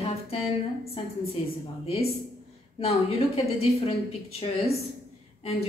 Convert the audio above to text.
Have 10 sentences about this. Now you look at the different pictures and